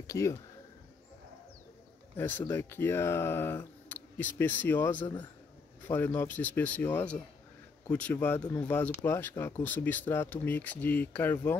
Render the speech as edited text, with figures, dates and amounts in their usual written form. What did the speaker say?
Aqui, ó. Essa daqui é a especiosa, né? Phalaenopsis speciosa, cultivada num vaso plástico, com substrato mix de carvão.